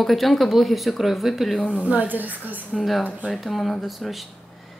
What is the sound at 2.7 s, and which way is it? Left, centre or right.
Speech, centre.